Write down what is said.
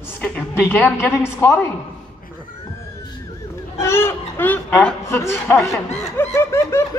Began getting squatting at the dragon.